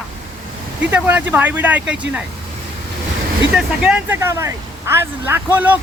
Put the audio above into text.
तिथे कोणाची भाईबिडा ऐकायची नाही. इथे सगळ्यांचं काम आहे. आज लाखो लोक.